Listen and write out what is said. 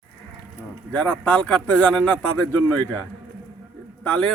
যারা তাল কাটতে জানেন না তাদের জন্য এটা। তালের।